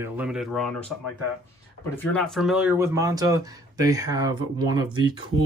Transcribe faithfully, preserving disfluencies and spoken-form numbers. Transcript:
A limited run or something like that. But if you're not familiar with Monta, they have one of the coolest